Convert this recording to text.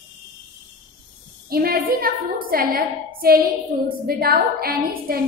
Imagine a fruit seller selling fruits without any standard.